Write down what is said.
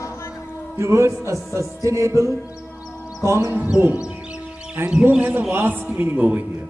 Towards a sustainable common home. And home has a vast meaning over here.